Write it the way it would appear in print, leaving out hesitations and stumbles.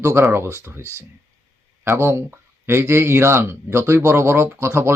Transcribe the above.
করার অবস্থা হয়েছে। এবং এই যে ইরান যতই বড় বড় কথা বলে।